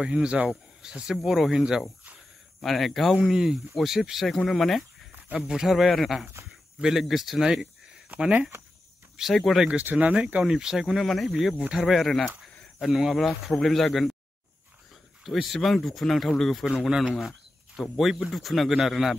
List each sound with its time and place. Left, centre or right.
0.0 s speech: centre
2.6 s speech: centre
3.2 s speech: centre
5.3 s speech: centre
8.4 s speech: right
9.3 s speech: centre
9.8 s speech: right
10.4 s speech: centre
15.2 s speech: centre
16.6 s speech: centre